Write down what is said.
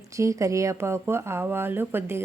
కరివేపాకు, ఆవాలు కొద్దిగా.